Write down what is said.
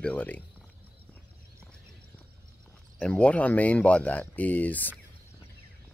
Ability. And what I mean by that is,